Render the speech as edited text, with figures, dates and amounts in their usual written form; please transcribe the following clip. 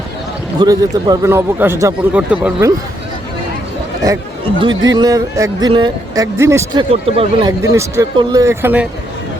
ঘুরে যেতে পারবেন, অবকাশ যাপন করতে পারবেন। এক দুই দিনের একদিনে একদিন স্টে করতে পারবেন। একদিন স্টে করলে এখানে।